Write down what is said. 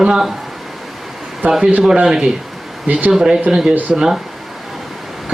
తప్పించుకోవడానికి నిత్యం ప్రయత్నం చేస్తున్నా.